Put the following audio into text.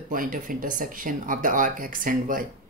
The point of intersection of the arc x and y.